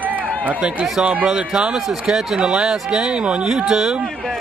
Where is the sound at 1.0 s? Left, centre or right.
Right.